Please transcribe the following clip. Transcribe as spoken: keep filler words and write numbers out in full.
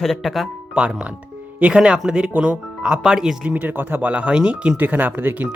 হাজার টাকা per month. এখানে আপনাদের কোনো আপার এজ লিমিটের কথা বলা হয়নি, কিন্তু এখানে আপনাদের কিন্তু।